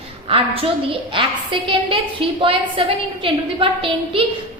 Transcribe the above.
আর যদি এক সেকেন্ডে 3.7 into 10 to the power 10টি।